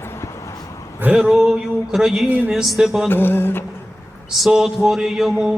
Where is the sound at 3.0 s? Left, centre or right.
Left.